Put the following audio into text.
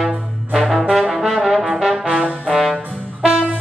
(no speech)